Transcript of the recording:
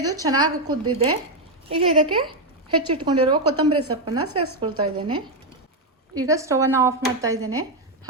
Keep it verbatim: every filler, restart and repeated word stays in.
ಇದು ಚೆನ್ನಾಗಿ ಕುದ್ದಿದೆ. ಈಗ ಇದಕ್ಕೆ ಹೆಚ್ಚಿಟ್ಕೊಂಡಿರುವ ಕೊತ್ತಂಬರಿ ಸೊಪ್ಪನ್ನು ಸೇರಿಸ್ಕೊಳ್ತಾ ಇದ್ದೇನೆ. ಈಗ ಸ್ಟವನ್ನು ಆಫ್ ಮಾಡ್ತಾ ಇದ್ದೇನೆ.